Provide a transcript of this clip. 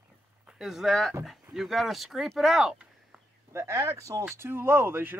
is that you've got to scrape it out. The axle's too low. They should